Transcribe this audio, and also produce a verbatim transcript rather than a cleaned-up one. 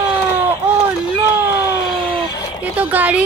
Oh no, ये तो गाड़ी।